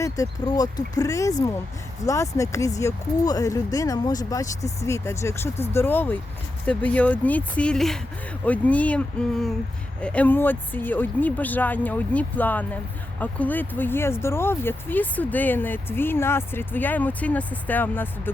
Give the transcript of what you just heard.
Про ту призму, власне, крізь яку людина може бачити світ. Адже якщо ти здоровий, в тебе є одні цілі, одні емоції, одні бажання, одні плани. А коли твоє здоров'я, твої судини, твій настрій, твоя емоційна система внаслідок